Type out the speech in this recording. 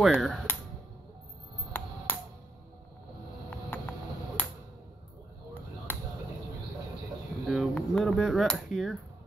Do a little bit right here.